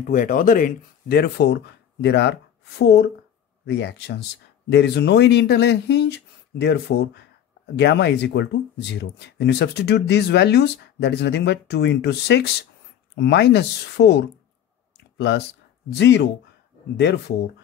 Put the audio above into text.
2 at other end. Therefore, there are 4 reactions. There is no any internal hinge. Therefore, gamma is equal to 0. When you substitute these values, that is nothing but 2 into 6 minus 4 plus 0. Therefore,